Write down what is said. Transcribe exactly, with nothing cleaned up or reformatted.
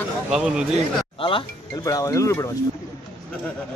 బాబు నువ్వు అలా వెళ్ళిపోయా, వెళ్ళిపోయాడు.